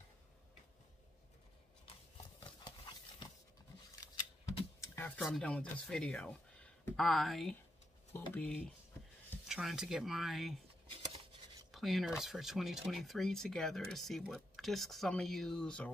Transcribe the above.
After I'm done with this video, I will be trying to get my planners for 2023 together to see what discs I'm gonna use or